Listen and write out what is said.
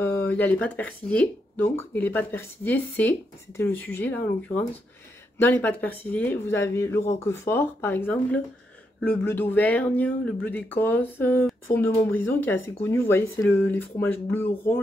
Il y a les pâtes persillées, donc, et les pâtes persillées, c'était le sujet là en l'occurrence. Dans les pâtes persillées, vous avez le roquefort par exemple, le bleu d'Auvergne, le bleu d'Écosse, forme de Montbrison qui est assez connu, vous voyez, c'est les fromages bleus ronds.